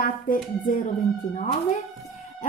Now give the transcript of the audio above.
Latte 029.